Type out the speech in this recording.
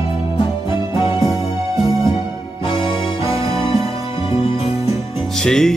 She